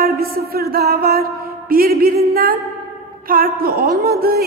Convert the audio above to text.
Bir sıfır daha var. Birbirinden farklı olmadığı